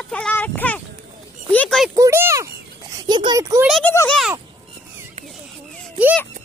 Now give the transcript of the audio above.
फैला रखा है। ये कोई कूड़े है? ये कोई कूड़े की जगह है? ये।